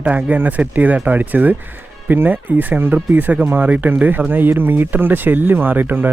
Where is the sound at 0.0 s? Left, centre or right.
Right.